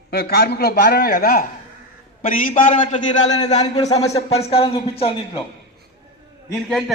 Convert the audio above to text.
కార్మికుల భారమే కదా. మరి ఈ భారం ఎట్లా తీరాలనే దానికి కూడా సమస్య పరిష్కారం చూపించాలి దీంట్లో. దీనికి ఏంటంటే.